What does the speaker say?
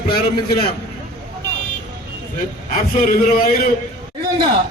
ప్రారంభించిన offshore reservoir. విధంగా.